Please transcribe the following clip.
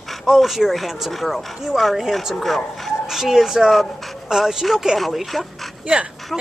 Oh, you're a handsome girl. You are a handsome girl. She is, she's okay on a leash, yeah? Yeah.